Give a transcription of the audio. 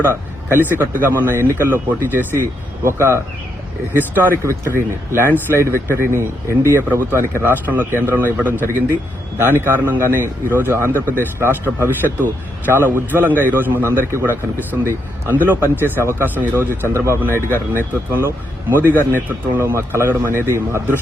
కూడా కలిసికట్టుగా మొన్న ఎన్నికల్లో పోటీ చేసి ఒక హిస్టారిక్ విక్టరీని, ల్యాండ్ స్లైడ్ విక్టరీని ఎన్డీఏ ప్రభుత్వానికి రాష్ట్రంలో, కేంద్రంలో ఇవ్వడం జరిగింది. దాని కారణంగానే ఈరోజు ఆంధ్రప్రదేశ్ రాష్ట్ర భవిష్యత్తు చాలా ఉజ్వలంగా ఈరోజు మనందరికీ కూడా కనిపిస్తుంది. అందులో పనిచేసే అవకాశం ఈరోజు చంద్రబాబు నాయుడు గారి నేతృత్వంలో, మోదీ గారి నేతృత్వంలో మాకు కలగడం అనేది మా అదృష్టం.